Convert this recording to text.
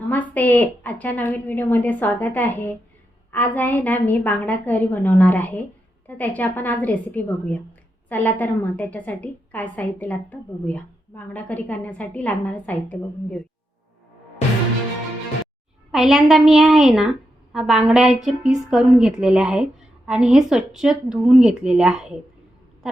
नमस्ते, आजच्या नवीन व्हिडिओमध्ये स्वागत आहे. आज आहे ना मी बांगडा करी बनवणार आहे, तर त्याची आपण आज रेसिपी बघूया. चला तर मग त्याच्यासाठी काय साहित्य लागतं बघूया. बांगडा करी करण्यासाठी लागणारं साहित्य बघून घेऊया. पहिल्यांदा मी आहे ना बांगड्याचे पीस करून घेतलेले आहेत आणि हे स्वच्छ धुवून घेतलेले आहेत. तर